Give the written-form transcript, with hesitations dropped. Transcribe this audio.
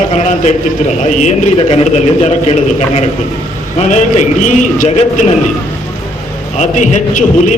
ಕನ್ನಡ ಅಂತ ಹೇಳ್ತಿರ್ತೀರಲ್ಲ, ಏನ್ರಿ ಇದೆ ಕನ್ನಡದಲ್ಲಿ ಅಂತ ಯಾರೋ ಕೇಳಿದ್ರು ಕರ್ನಾಟಕದಲ್ಲಿ. ನಾನು ಹೇಳ್ದೆ, ಇಡೀ ಜಗತ್ತಿನಲ್ಲಿ ಅತಿ ಹೆಚ್ಚು ಹುಲಿ.